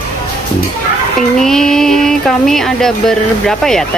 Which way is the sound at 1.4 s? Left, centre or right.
Centre.